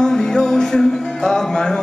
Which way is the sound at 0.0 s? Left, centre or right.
Centre.